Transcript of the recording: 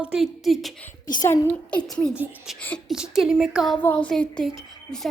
Ettik. Bir sen etmedik. İki kelime kahvaltı ettik. Bir sen.